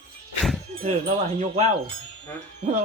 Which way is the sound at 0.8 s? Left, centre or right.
Right.